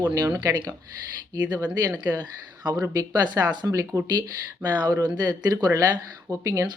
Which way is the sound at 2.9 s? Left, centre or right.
Right.